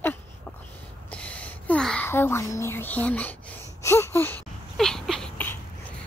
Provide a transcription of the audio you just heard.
I want to marry him.